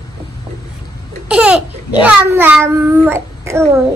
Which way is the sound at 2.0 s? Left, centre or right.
Centre.